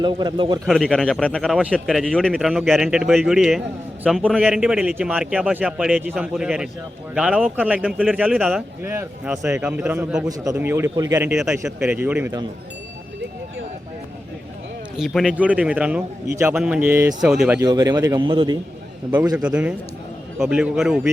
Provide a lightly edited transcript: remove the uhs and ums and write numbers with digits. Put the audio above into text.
लवकरात लवकर खरेदी करण्याचा प्रयत्न करावा. शेतकऱ्याची जोडी मित्रांनो, गॅरंटेड बैल जोडी आहे. संपूर्ण गॅरंटी भेटेल याची, मार्क्या बशा पड्याची संपूर्ण गॅरंटी. गाडा वखरला एकदम क्लिअर चालू आहे दादा? असं आहे का मित्रांनो? बघू शकता तुम्ही, एवढी फुल गॅरंटी देत आहे शेतकऱ्याची जोडी मित्रांनो. ही पण एक जोडी होती मित्रांनो. हिच्या पण म्हणजे सौदेबाजी वगैरे मध्ये गंमत होती. बघू शकता तुम्ही, पब्लिक वगैरे उभी.